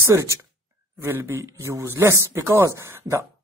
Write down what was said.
Search will be useless because the